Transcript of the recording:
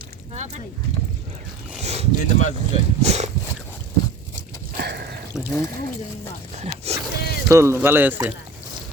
তোল ভালোই আছে।